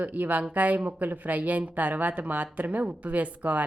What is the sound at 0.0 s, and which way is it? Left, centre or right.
Speech, right.